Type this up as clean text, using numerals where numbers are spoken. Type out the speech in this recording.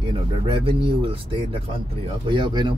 The revenue will stay in the country. Ako yaw kay.